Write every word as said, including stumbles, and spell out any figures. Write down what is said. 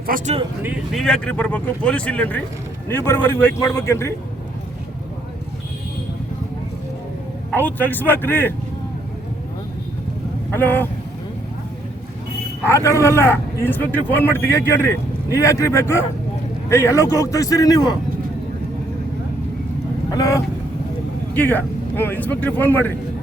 First ನೀ ನೀವು ಯಾಕ್ರಿ ಬರ್ಬೇಕು? ಪೊಲೀಸ್ ಇಲ್ಲೇನ್ರಿ? ನೀವು ಬರೋವರೆಗೆ ವೆಯ್ಟ್ ಮಾಡ್ಬೇಕೇನ್ರಿ? ಅವು ತೆಗಿಸ್ಬೇಕ್ರಿ. ಹಲೋ, ಮಾತಾಡೋದಲ್ಲ, ಇನ್ಸ್ಪೆಕ್ಟ್ರಿಗೆ ಫೋನ್ ಮಾಡಿ ತೆಗಿಯಕ್ಕೆ ಹೇಳ್ರಿ. ನೀವು ಯಾಕ್ರಿ ಬೇಕು? ಏ, ಎಲ್ಲಕ್ಕೂ ಹೋಗಿ ತೆಗಿಸ್ತೀರಿ ನೀವು. ಹಲೋ, ಈಗ ಹ್ಞೂ ಇನ್ಸ್ಪೆಕ್ಟ್ರಿಗೆ ಫೋನ್ ಮಾಡ್ರಿ.